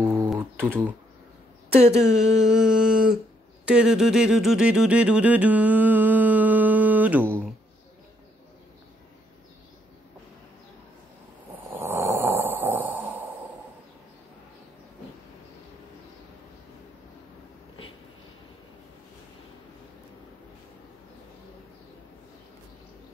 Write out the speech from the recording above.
Tu tu. Tu tu. Tu tu tu tu tu tu tu tu tu tu.